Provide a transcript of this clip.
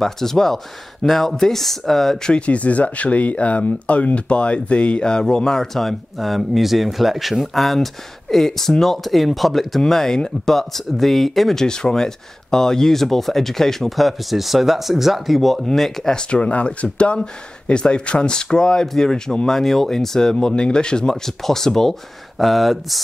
As well. Now, this treatise is actually owned by the Royal Maritime Museum collection, and it's not in public domain, but the images from it are usable for educational purposes. So that's exactly what Nick, Esther and Alex have done, is they've transcribed the original manual into modern English as much as possible.